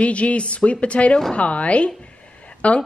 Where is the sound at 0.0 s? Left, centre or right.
Left.